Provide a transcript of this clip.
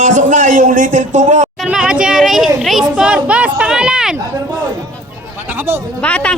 Pasok na yung Little Tubo. Ito naman kasi race 4. Boss, pangalan? Batang Habo. Batang.